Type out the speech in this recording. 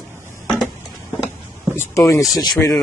This building is situated